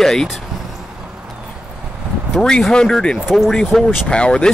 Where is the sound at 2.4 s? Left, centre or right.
Centre.